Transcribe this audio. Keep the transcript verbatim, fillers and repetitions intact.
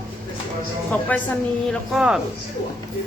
ของไปรษณีย์แล้วก็